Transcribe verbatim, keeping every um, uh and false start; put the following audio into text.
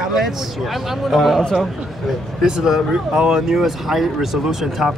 Tablets. Uh, also? This is the, our newest high resolution tablet.